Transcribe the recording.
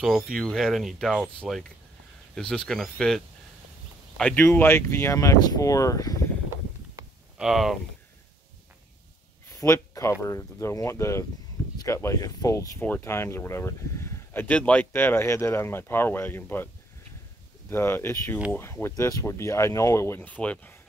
So if you had any doubts, like, is this gonna fit? I do like the MX4 flip cover, the one it's got like it folds 4 times or whatever. I did like that. I had that on my Power Wagon, but the issue with this would be I know it wouldn't flip.